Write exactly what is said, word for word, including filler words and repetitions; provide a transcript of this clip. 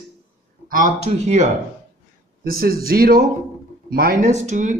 Up to here. This is zero minus two.